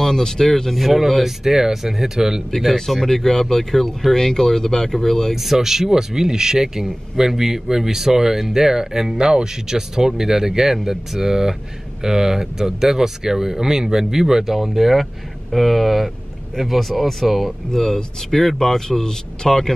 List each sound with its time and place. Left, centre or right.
0.0 s speech: centre
0.7 s speech: centre
1.4 s speech: centre
3.0 s speech: centre
5.3 s speech: centre
17.7 s speech: centre